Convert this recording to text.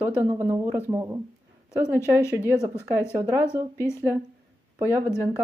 Додано в нову розмову. Це означає, що дія запускається одразу після появи дзвінка.